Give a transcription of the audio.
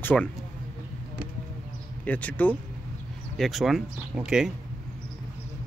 X1, H2 X1. Okay.